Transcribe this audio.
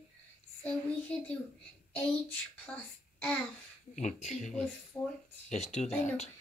So we could do H plus F equals 14. Let's do that.